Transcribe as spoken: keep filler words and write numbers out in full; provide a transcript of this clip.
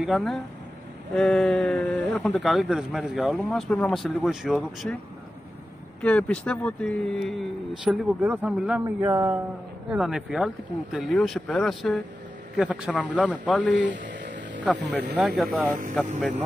Φύγανε. Ε, έρχονται καλύτερες μέρες για όλους μας, πρέπει να είμαστε λίγο αισιόδοξοι και πιστεύω ότι σε λίγο καιρό θα μιλάμε για έναν εφιάλτη που τελείωσε, πέρασε και θα ξαναμιλάμε πάλι καθημερινά για τα, την καθημερινότητα.